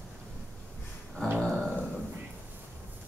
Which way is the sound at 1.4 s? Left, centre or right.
Centre.